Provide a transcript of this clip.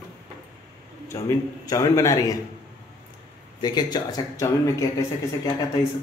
Chowmein बना रही हैं। देखिए अच्छा चाउमीन में क्या कैसे कैसे क्या क्या